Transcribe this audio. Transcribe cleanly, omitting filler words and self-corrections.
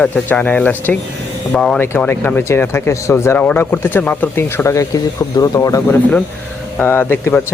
আচ্ছা, China elastic বা অনেকে অনেক নামে চেনে থাকে। সো যারা অর্ডার করতে চান মাত্র 300 টাকা কেজি, খুব দ্রুত অর্ডার করে ফেলুন। দেখতে পাচ্ছেন।